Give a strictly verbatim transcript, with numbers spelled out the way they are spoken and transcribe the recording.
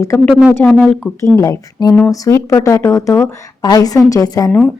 Welcome to my channel Cooking Life. నేను sweet పొటాటోతో పాయసం చేశాను.